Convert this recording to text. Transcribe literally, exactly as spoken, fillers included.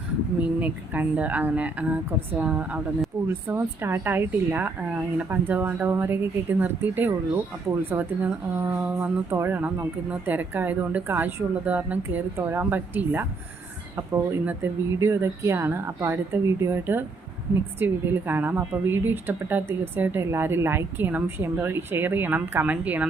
മീനിനെയൊക്കെ കണ്ട് അങ്ങനെ കുറച്ച് അവിടെ നിന്ന്. ഉത്സവം സ്റ്റാർട്ടായിട്ടില്ല, ഇങ്ങനെ പഞ്ചപാണ്ഡവന്മാരെയൊക്കെ കെട്ടി നിർത്തിയിട്ടേ ഉള്ളൂ. അപ്പോൾ ഉത്സവത്തിന് വന്ന് തൊഴണം. നമുക്കിന്ന് തിരക്കായതുകൊണ്ട് കാശുള്ളത് കാരണം കയറി തൊഴാൻ പറ്റിയില്ല. അപ്പോൾ ഇന്നത്തെ വീഡിയോ ഇതൊക്കെയാണ്. അപ്പോൾ അടുത്ത വീഡിയോ ആയിട്ട് നെക്സ്റ്റ് വീഡിയോയിൽ കാണാം. അപ്പോൾ വീഡിയോ ഇഷ്ടപ്പെട്ടാൽ തീർച്ചയായിട്ടും എല്ലാവരും ലൈക്ക് ചെയ്യണം, ഷെയർ ചെയ്യണം, കമൻറ്റ് ചെയ്യണം.